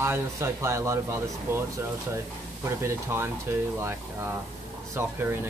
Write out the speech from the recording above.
I also play a lot of other sports. I also put a bit of time to, like soccer in a